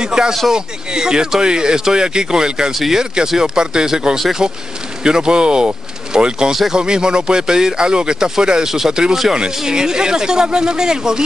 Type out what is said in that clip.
Caso, y estoy aquí con el canciller, que ha sido parte de ese consejo. Yo no puedo, o el consejo mismo no puede pedir algo que está fuera de sus atribuciones. El ministro Pastor habló en nombre del gobierno.